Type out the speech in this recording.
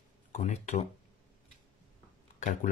Con esto calculamos.